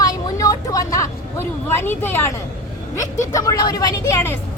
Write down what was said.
മുന്നോട്ട് വന്ന ഒരു വനിതയാണ്, വ്യക്തിത്വമുള്ള ഒരു വനിതയാണ്.